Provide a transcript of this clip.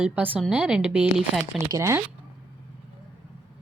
Alpha சொன்ன 2 பே leaf add பண்ணிக்கிறேன்.